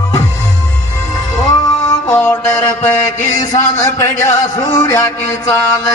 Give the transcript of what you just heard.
ओ border पे किसान पेड़िया सूर्या की चाल।